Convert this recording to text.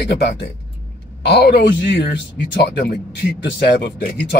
Think about that. All those years, he taught them to keep the Sabbath day. He taught